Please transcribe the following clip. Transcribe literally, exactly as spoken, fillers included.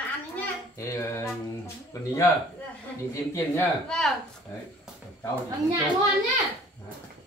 Ăn đấy nhá. Thế con đi nhá. Đi kiếm tiền nhá. Vâng. Đấy. Cháu ở nhà ngon nhá. Đấy.